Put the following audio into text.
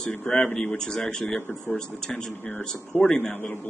Due to gravity, which is actually the upward force of the tension here supporting that little